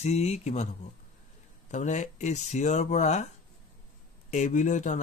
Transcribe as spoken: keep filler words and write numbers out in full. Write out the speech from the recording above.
চি কিমান হ'ব? তাৰমানে এই চিৰ পৰা এ বিলৈ টনা।